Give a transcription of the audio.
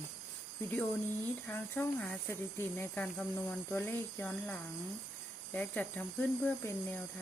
วิดีโอนี้ทางช่องหาสถิติในการคำนวณตัวเลขย้อนหลัง และจัดทำขึ้นเพื่อเป็นแนวทาง